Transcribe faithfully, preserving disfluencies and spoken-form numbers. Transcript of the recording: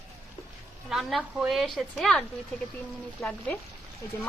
রান্না হয়ে এসেছে, আর দুই থেকে তিন মিনিট লাগবে। এই যে।